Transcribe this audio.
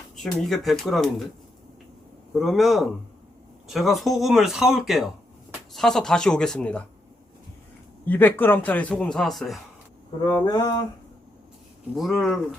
지금 이게 100g인데? 그러면 제가 소금을 사올게요. 사서 다시 오겠습니다. 200g짜리 소금 사왔어요. 그러면 물을